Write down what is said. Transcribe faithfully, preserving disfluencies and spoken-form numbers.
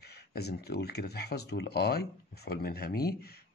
لازم تقول كده، تحفظ، تقول I مفعول منها me.